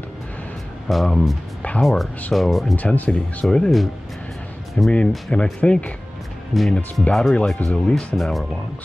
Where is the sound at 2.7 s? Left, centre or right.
Left.